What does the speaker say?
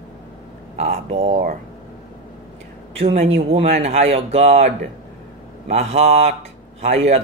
Abhor. Too many women higher God. My heart higher.